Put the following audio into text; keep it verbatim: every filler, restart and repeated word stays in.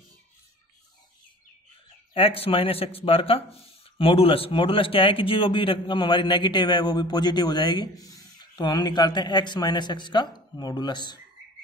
X minus x बार का modulus. Modulus क्या है कि जो भी रकम हमारी नेगेटिव है वो भी पॉजिटिव हो जाएगी, तो हम निकालते हैं x minus x का मॉडुलस।